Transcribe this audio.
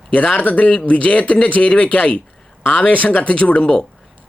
യഥാർത്ഥത്തിൽ വിജയത്തിന്റെ ചേരുവയ്ക്കായി ആവേശം കത്തിച്ചു വിടുമ്പോൾ